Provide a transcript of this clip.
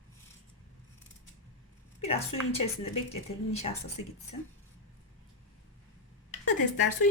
Biraz suyun içerisinde bekletelim, nişastası gitsin. Patatesler su